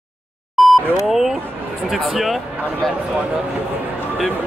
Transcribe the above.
Jo, wir sind jetzt hier Meine werten Freunde. Im